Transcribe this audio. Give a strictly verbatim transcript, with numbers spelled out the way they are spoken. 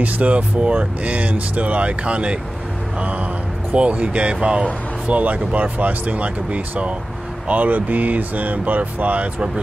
He stood for and still the iconic um, quote he gave out, float like a butterfly, sting like a bee. So all the bees and butterflies represent.